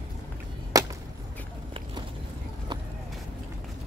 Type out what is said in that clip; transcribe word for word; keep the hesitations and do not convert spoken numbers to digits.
(no speech)